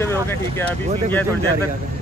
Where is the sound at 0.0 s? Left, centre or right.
Centre.